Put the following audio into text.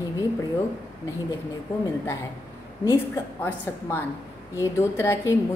भी प्रयोग नहीं देखने को मिलता है। निस्ख और शतमान ये दो तरह के।